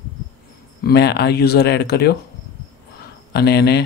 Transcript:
મેં આ user add કર્યો અને એને.